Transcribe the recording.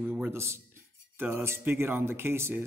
Where the spigot on the case is.